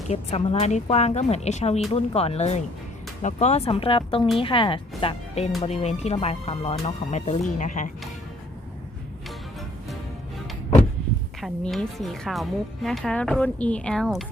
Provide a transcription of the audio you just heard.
เก็บสัมภาระได้กว้างก็เหมือน HRV รุ่นก่อนเลย แล้วก็สำหรับตรงนี้ค่ะ จะเป็นบริเวณที่ระบายความร้อนเนาะของแบตเตอรี่นะคะ คันนี้สีขาวมุกนะคะ รุ่น EL